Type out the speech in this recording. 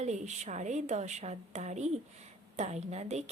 10.5 হাত দাড়ি, তাই না দেখি।